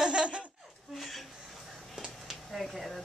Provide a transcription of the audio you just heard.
Okay, that's.